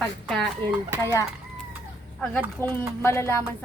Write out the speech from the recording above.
Pagkain. Kaya agad kong malalaman.